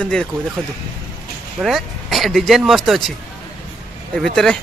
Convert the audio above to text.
ଦେଖନ୍ତୁ, ମାନେ ଡିଜାଇନ ମସ୍ତ ଅଛି ଏ ଭିତରେ।